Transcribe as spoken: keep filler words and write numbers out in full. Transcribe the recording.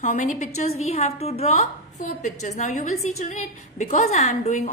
How many pictures we have to draw? Four pictures. Now you will see children, it because I am doing